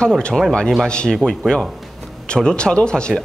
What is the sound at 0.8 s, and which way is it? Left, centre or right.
Speech, centre.